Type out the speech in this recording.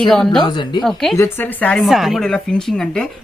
ఉందో. బ్లౌజ్ అండి. ఇది వచ్చేసరికి శారీ మొత్తం కూడా ఇలా ఫినిషింగ్ అంటే.